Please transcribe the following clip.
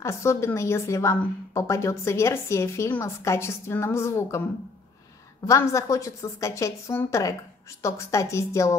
Особенно если вам попадется версия фильма с качественным звуком. Вам захочется скачать саундтрек, что, кстати, сделал.